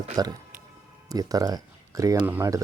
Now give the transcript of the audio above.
ಈ ಥರ ಕ್ರಿಯೆಯನ್ನು ಮಾಡಿದರೆ.